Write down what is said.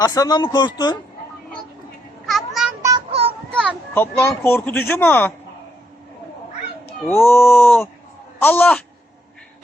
Aslandan mı korktun? Kaplandan korktum. Kaplan korkutucu mu? Oo! Allah!